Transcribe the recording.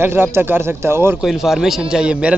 राब्ता कर सकता है और कोई इन्फॉर्मेशन चाहिए मेरा।